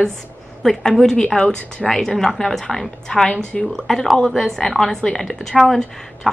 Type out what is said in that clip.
Like, I'm going to be out tonight and I'm not gonna have a time to edit all of this, and honestly, I did the challenge.